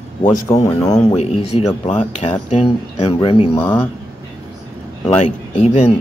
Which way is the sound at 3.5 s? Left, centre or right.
Centre.